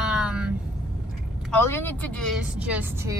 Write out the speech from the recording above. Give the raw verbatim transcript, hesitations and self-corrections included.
Um, all you need to do is just to